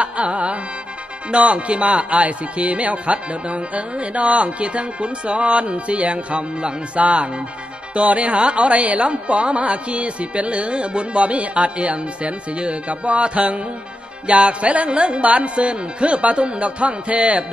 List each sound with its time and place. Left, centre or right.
0.0 s music: right
1.3 s speech: right
8.7 s a woman's voice: right
9.0 s speech: right